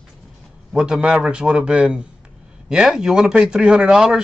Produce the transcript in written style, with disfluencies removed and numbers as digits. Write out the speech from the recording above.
What the Mavericks would have been. Yeah, you want to pay $300?